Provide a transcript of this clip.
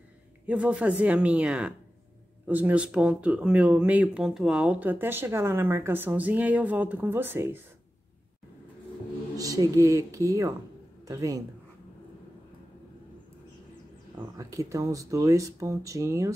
Eu vou fazer os meus pontos, o meu meio ponto alto até chegar lá na marcaçãozinha e eu volto com vocês. Cheguei aqui, ó, tá vendo? Ó, aqui estão os dois pontinhos.